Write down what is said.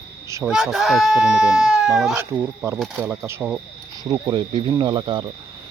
সবাই সাবস্ক্রাইব করে নেবেন। বাংলাদেশ ট্যুর পার্বত্য এলাকা সহ শুরু করে বিভিন্ন এলাকার।